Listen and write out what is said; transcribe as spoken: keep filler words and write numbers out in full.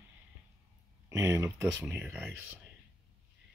And of this one here, guys.